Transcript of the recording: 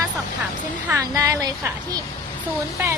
สอบถามเส้นทางได้เลยค่ะที่